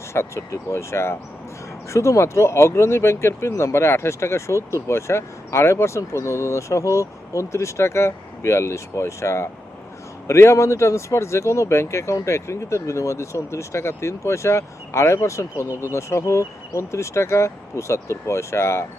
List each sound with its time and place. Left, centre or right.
0.1 s speech: left